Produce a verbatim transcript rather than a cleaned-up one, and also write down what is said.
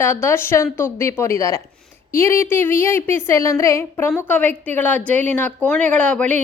ದರ್ಶನ್ ತೂಗುದೀಪ್ ಅವರಿದ್ದಾರೆ. ಈ ರೀತಿ V I P cell ಅಂದರೆ ಪ್ರಮುಖ ವ್ಯಕ್ತಿಗಳ ಜೈಲಿನ ಕೋಣೆಗಳ ಬಳಿ.